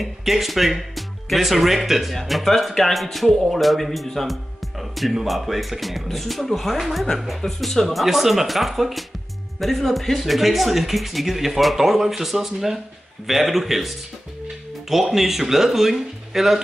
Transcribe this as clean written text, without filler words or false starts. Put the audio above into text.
Gexbæk Resurrected. Ja. For første gang i 2 år laver vi en video sammen. Og filmet meget på ekstra kanalen. Du synes, du er højere end mig, mand. Du synes, du sidder med ret Jeg sidder med ret ryg. Hvad er det for noget pis? Jeg kan ikke sidde, jeg kan ikke, jeg får da dårlig ryg, hvis jeg sidder sådan der. Hvad vil du helst? Drukne i chokoladepudding, eller